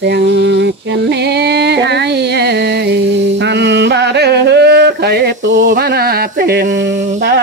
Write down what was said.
Sương ꞌcứn ꞌnê ải ơi. Ăn ꞌva đơ khay tu ꞌmá ꞌna chên đa